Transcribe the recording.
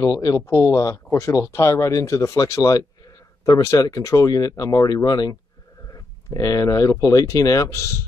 It'll pull, of course, it'll tie right into the Flexalite thermostatic control unit I'm already running, and it'll pull 18 amps.